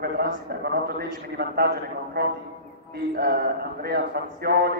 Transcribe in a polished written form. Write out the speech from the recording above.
Transita con 8 decimi di vantaggio nei confronti di Andrea Fazioli.